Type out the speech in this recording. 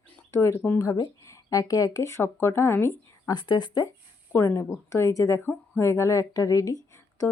তো এরকমভাবে একে একে সবকটা আমি আস্তে আস্তে করে নেব। তো এই যে দেখো হয়ে গেল একটা রেডি। তো।